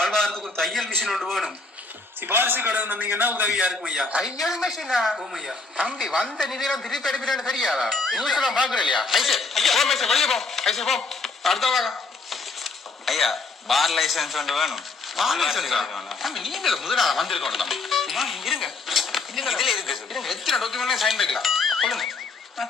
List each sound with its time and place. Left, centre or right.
0.0 s a sound: centre
0.4 s a man's voice: centre
2.2 s a man's voice: right
2.6 s a man's voice: right
3.6 s a man's voice: centre
4.2 s speech: centre
4.8 s speech: centre
8.9 s a man's voice: centre